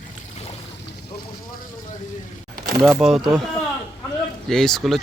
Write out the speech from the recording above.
আমরা আপাতত যে স্কুলে।